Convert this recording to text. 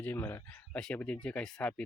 म्हणा, अशा पद्धतीचे काही साप.